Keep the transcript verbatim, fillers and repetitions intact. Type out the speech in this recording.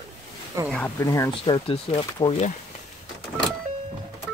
Let me hop in here and start this up for you.